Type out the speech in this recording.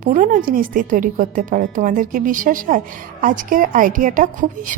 পুরনো জিনিস দিয়ে তৈরি করতে পারো। তোমাদের কি বিশ্বাস হয়? আজকের আইডিয়াটা খুবই